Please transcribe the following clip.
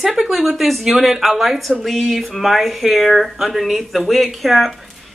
Typically with this unit, I like to leave my hair underneath the wig cap.